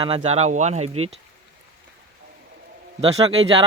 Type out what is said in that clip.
না, জারা 1 হাইব্রিড। দর্শক, এই জারা।